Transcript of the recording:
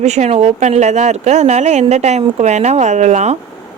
Exhibition ஓப்பனில் தான் இருக்குது. அதனால் எந்த டைமுக்கு வேணால் வரலாம்.